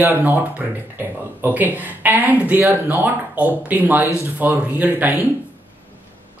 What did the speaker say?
Are not predictable, okay, and they are not optimized for real time.